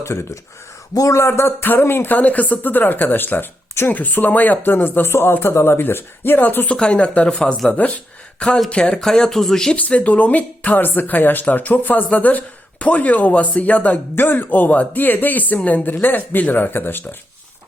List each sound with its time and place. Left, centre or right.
0.0 s speech: left
6.7 s speech: centre
9.7 s speech: left